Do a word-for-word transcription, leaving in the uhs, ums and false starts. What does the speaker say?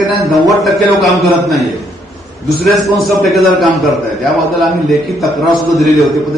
नव्वद टक्के लोक काम करत नाहीये, दुसरेच कोण सब ठेकेदार काम करतायत. याबद्दल आम्ही लेखी तक्रार सुद्धा दिलेली होती, पण.